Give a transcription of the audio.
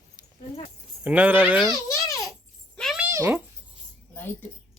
என்னதுடா அது? ம். லைட்டு.